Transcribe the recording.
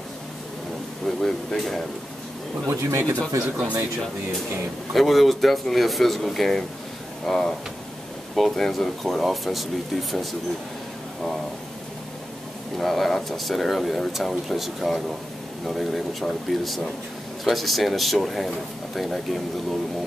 You know, they can have it. What did you make of the physical nature of the game? It was definitely a physical game. Both ends of the court, offensively, defensively. You know, like I said earlier, every time we play Chicago, you know, they gonna try to beat us up. Especially seeing us short-handed. I think that gave them a little bit more.